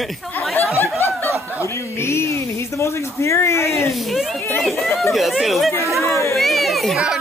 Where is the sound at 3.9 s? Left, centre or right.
Centre.